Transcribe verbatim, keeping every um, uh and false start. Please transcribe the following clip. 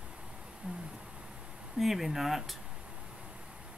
Maybe not.